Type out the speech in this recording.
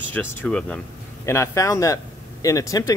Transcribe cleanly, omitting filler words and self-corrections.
Just two of them. And I found that in attempting